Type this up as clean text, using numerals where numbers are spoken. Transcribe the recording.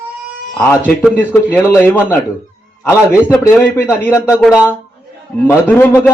ఆ చెట్టును తీసుకొచ్చి నీళ్ళలో ఏమన్నాడు? అలా వేసినప్పుడు ఏమైపోయింది? ఆ నీరంతా కూడా మధురముగా.